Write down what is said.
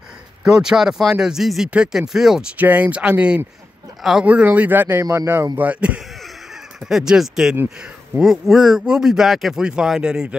Go try to find those easy picking fields, James. I mean, we're going to leave that name unknown, but just kidding. We'll be back if we find anything.